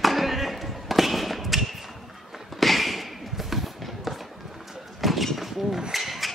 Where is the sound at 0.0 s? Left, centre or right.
Centre.